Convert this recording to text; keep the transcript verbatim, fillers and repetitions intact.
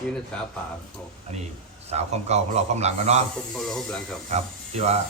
อยู่ในสาป่า อันนี้สาวความเก่าของเราความหลังกันเนาะ ผมเขาเราหลังครับ ครับ ที่ว่า